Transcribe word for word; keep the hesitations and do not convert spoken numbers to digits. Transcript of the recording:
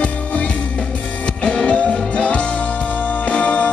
In the dark.